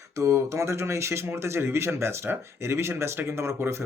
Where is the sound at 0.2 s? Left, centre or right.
Right.